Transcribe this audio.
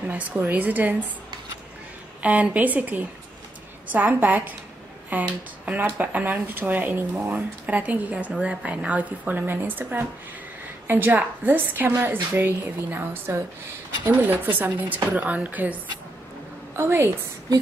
My school residence. And basically, so I'm back, and I'm not in Pretoria anymore, but I think you guys know that by now if you follow me on Instagram. And yeah, this camera is very heavy now, so let me look for something to put it on, because, oh wait, we